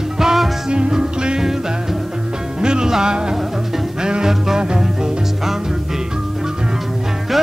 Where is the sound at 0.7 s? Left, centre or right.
Right.